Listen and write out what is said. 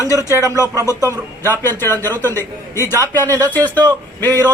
మంజూరు చేయడంలో ప్రభుత్వం జాప్యం చేయడం జరుగుతుంది. ఈ జాప్యాన్ని నిరసిస్తూ మేము ఈరోజు.